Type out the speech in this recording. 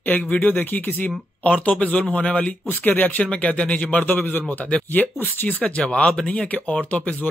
एक वीडियो देखी किसी औरतों पे जुल्म होने वाली, उसके रिएक्शन में कहते हैं नहीं जी मर्दों पे भी जुल्म होता है। देखो ये उस चीज का जवाब नहीं है कि औरतों पे जुल्म।